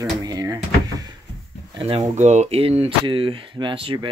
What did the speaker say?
Room here. And then we'll go into the master